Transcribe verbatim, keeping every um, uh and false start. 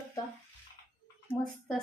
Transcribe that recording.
शकता, मस्त.